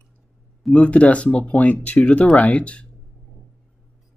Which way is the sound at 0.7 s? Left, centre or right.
Left.